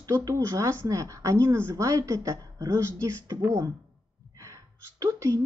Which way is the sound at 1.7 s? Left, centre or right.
Right.